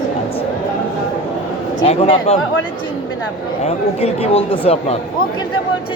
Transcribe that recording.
আচ্ছা, এখন আপনার ওরে চিনবেন আপনি। এখন উকিল কি বলতেছে আপনার? উকিলটা বলছে।